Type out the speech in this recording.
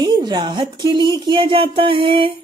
राहत के लिए किया जाता है।